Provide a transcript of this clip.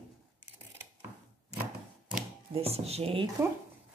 Desse jeito.